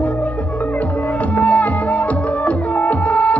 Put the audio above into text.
(no speech)